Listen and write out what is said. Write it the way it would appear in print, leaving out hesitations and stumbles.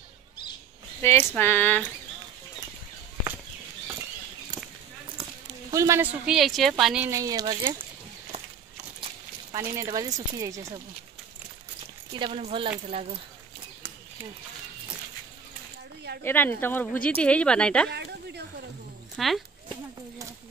ରେଶମା। ଫୁଲ୍ ମାନେ ଶୁଖି ଯାଇଛେ, ପାନି ନାଇଁ ହେବାର୍ ଯେ, ପାନି ନାଇଁ ଦେବାର୍ ଯେ ଶୁଖି ଯାଇଛେ ସବୁ। ଇଟା ମାନେ ଭଲ୍ ଲାଗୁଥିଲା ଆଗ। ଏ ରାନୀ, ତମର ଭୁଜି ତି ହେଇଯିବା ନା ଏଇଟା? ହେଁ?